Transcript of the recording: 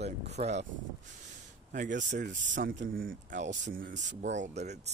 That crap. I guess there's something else in this world that it's